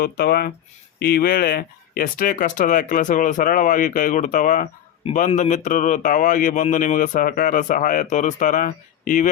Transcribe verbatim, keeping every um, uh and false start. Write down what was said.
ಈ ವೇಳೆ ಎಷ್ಟೇ ಕಷ್ಟದ ಕೆಲಸಗಳು ಸರಳವಾಗಿ ಕೈಗೂಡ್ತವ. ಬಂಧು ಮಿತ್ರರು ತಾವಾಗಿ ಬಂದು ನಿಮಗೆ ಸಹಕಾರ ಸಹಾಯ ತೋರಿಸ್ತಾರ. ಈ.